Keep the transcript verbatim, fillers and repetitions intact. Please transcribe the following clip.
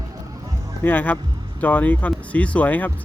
เนี่ยครับ จอนี้ค่อนสีสวยครับ